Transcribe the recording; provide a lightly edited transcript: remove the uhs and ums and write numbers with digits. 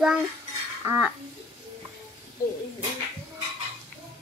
Chuan ah.